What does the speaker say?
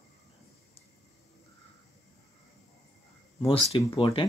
Most important.